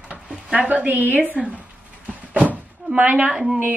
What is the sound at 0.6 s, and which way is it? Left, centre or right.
Speech, right.